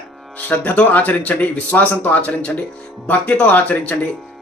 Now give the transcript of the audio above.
శ్రద్ధతో ఆచరించండి, విశ్వాసంతో ఆచరించండి, భక్తితో ఆచరించండి.